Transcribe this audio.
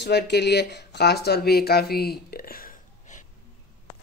Work के लिए ख़ास तौर पे ये काफ़ी।